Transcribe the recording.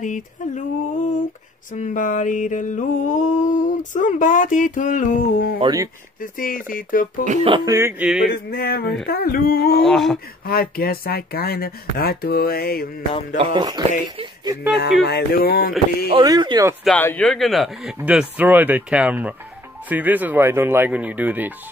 To look, somebody to look, somebody to look. Are you? It's easy to pull, Are you kidding? But it's never to look. I guess I kinda like the way you numbed the pain, and now my lonely. Oh, you gonna stop? You're gonna destroy the camera. See, this is why I don't like when you do this.